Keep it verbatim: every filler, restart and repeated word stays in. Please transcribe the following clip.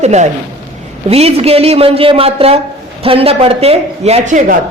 नाही. वीज गेली म्हणजे मात्र थंड पडते याचे गात.